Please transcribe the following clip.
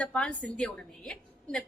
பால் சிந்திய உடனேயே இந்த